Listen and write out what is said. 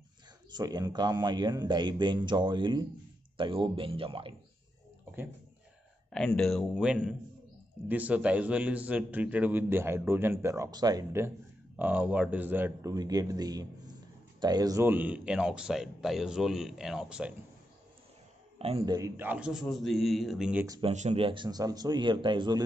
So N comma N dibenzoyl thiobenzamide. Okay, and when this thiazole is treated with the hydrogen peroxide, what is that? We get the thiazole N oxide, thiazole N oxide. And it also shows the ring expansion reactions also. Here thiazole